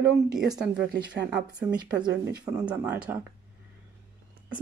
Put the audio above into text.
Die ist dann wirklich fernab für mich persönlich von unserem Alltag. Es